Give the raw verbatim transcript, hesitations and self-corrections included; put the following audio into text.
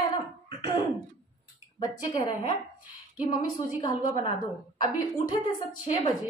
है ना, बच्चे कह रहे हैं कि मम्मी सूजी का हलवा बना दो। अभी उठे थे सब छः बजे।